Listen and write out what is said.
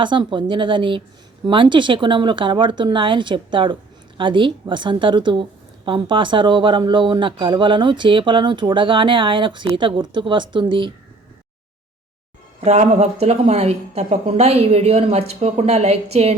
పొందినదని, మంచి శకునములు కనబడుతున్నాయని చెప్తాడు. అది వసంత ఋతువు. పంపా సరోవరంలో ఉన్న కలువలను, చేపలను చూడగానే ఆయనకు సీత గుర్తుకు వస్తుంది. రామభక్తులకు మనవి, తప్పకుండా ఈ వీడియోని మర్చిపోకుండా లైక్ చేయండి.